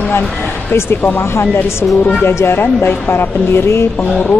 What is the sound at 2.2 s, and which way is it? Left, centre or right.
Speech, left.